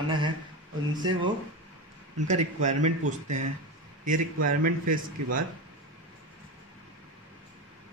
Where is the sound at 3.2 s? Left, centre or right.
Right.